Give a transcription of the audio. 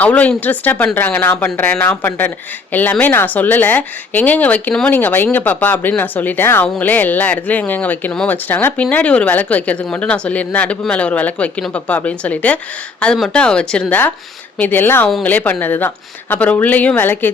அவ்வளோ இன்ட்ரெஸ்ட்டாக பண்ணுறாங்க. நான் பண்ணுறேன் நான் பண்ணுறேன்னு எல்லாமே நான் சொல்லலை. எங்கெங்கே வைக்கணுமோ நீங்கள் வைங்க பாப்பா அப்படின்னு நான் சொல்லிட்டேன். அவங்களே எல்லா இடத்துலையும் எங்கெங்கே வைக்கணுமோ வச்சுட்டாங்க. பின்னாடி ஒரு விளக்கு வைக்கிறதுக்கு மட்டும் நான் சொல்லியிருந்தேன், அடுப்பு மேலே ஒரு விளக்கு வைக்கணும் பாப்பா அப்படின்னு சொல்லிட்டு அது மட்டும் அவள் வச்சுருந்தா. மீதி எல்லாம் அவங்களே பண்ணது தான். அப்புறம் உள்ளேயும் விளக்கேற்றி.